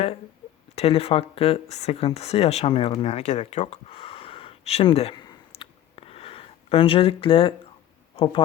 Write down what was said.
Telif hakkı sıkıntısı yaşamayalım, yani gerek yok. Şimdi öncelikle.